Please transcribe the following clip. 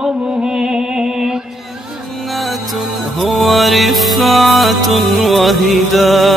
है। هو رفعة وهداية.